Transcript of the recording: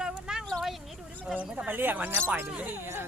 นั่งรออย่างนี้ดูดิมันจะ เออไม่ต้องไปเรียกมันนะปล่อยมันเลย